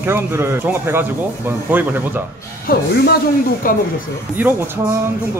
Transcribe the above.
경험들을 종합해가지고 한번 도입을 해보자. 한 얼마 정도 까먹으셨어요? 1억 5천 정도.